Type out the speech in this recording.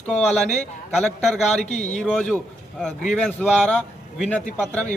కోవాలని collector గారికి ఈరోజు grievance ద్వారా వినతి పత్రం.